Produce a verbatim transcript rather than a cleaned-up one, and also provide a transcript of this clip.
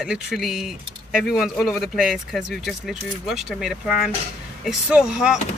Literally everyone's all over the place because we've just literally rushed and made a plan. It's so hot.